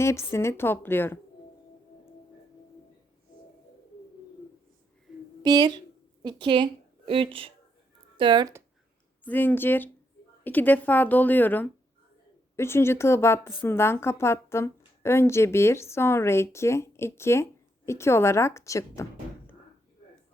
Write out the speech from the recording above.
Hepsini topluyorum. 1, 2, 3, 4 zincir, 2 defa doluyorum. 3. tığ battısından kapattım. Önce 1, sonra 2, 2, 2 olarak çıktım.